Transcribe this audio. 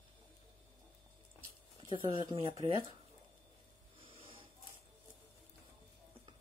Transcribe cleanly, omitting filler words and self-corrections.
Тебе тоже от меня привет.